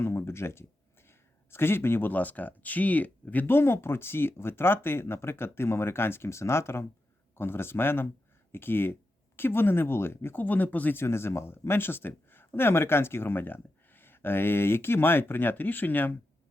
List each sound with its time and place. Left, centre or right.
0.0 s speech: left
3.4 s speech: left
10.4 s speech: left
11.0 s speech: left